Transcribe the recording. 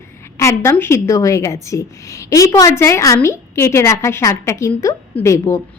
একদম সিদ্ধ হয়ে গেছে। এই পর্যায়ে আমি কেটে রাখা শাকটা কিন্তু দেব।